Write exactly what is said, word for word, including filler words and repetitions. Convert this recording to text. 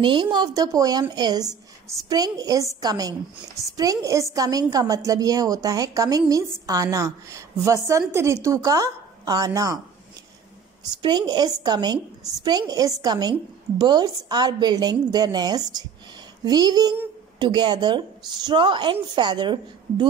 Name of the poem is Spring is Coming. Spring is coming का मतलब यह होता है, कमिंग मीन्स आना, वसंत ऋतु का आना। Spring is coming, spring is coming, birds are building their nest, weaving together straw and feather. Do.